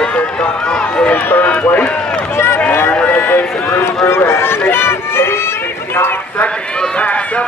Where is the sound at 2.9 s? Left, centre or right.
Left.